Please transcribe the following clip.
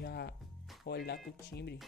Já olha lá com o timbre.